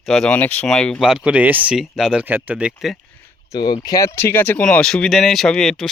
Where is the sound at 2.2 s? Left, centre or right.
Right.